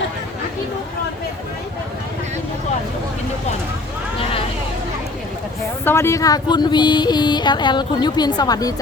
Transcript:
กินดูก่อนเป็ดไหม กินดูก่อนกินดูก่อน นะคะ สวัสดีค่ะ คุณ VELL คุณยุพินสวัสดี